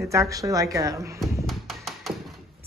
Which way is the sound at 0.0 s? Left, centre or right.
Right.